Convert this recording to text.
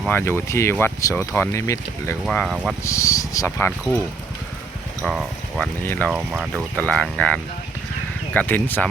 มาอยู่ที่วัดโสธรนิมิตรหรือว่าวัด สะพานคู่ ก็วันนี้เรามาดูตารางงาน กฐินสา